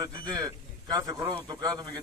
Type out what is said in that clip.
Είναι κάθε χρόνο το κάνουμε.